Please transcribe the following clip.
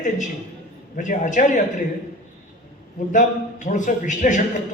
त्यांची म्हणजे आचार्य अत्रे, मुद्दाम थोडंसं विश्लेषण करतो.